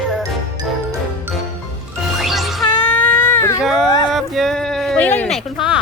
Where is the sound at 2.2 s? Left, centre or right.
Centre.